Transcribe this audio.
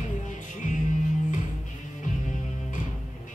Your cheeks.